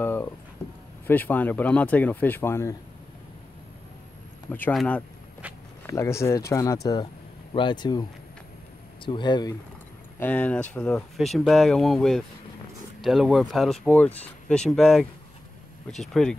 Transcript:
Fish finder, but I'm not taking a fish finder. I'm gonna try not, like I said, try not to ride too heavy. And as for the fishing bag, I went with Delaware Paddlesports fishing bag, which is pretty